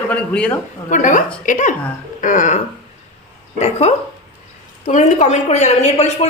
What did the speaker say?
ওখানে ঘুরিয়ে দাও। কোনটা গো? এটা? হ্যাঁ। দেখো, তোমরা কিন্তু কমেন্ট করে জানাবে নেল পলিশ।